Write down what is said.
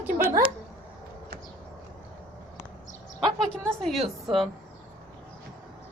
Bakayım bana. Bak bakayım nasıl yiyorsun.